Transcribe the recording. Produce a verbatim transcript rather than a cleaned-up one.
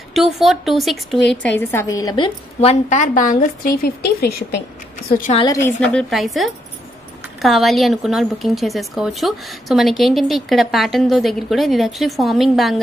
Two four two six two eight sizes available. One pair bangles three fifty free shipping. So చాలా reasonable price. కావాలి అనుకున్న వాళ్ళు booking చేసేసుకోవచ్చు. So మనకి ఏంటంటే ఇక్కడ ప్యాటర్న్ దగ్గర కూడా ఇది actually farming bangle.